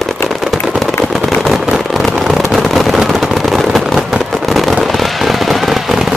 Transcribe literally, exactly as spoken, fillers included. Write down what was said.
(no speech)